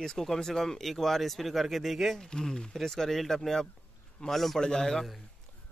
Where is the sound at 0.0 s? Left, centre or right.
Centre.